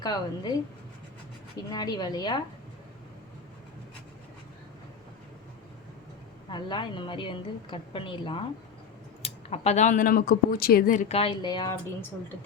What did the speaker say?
வந்து பின்னாடி வழியாக நல்லா இந்த மாதிரி வந்து கட் பண்ணிடலாம். அப்போ தான் வந்து நமக்கு பூச்சி எதுவும் இருக்கா இல்லையா அப்படின்னு சொல்லிட்டு.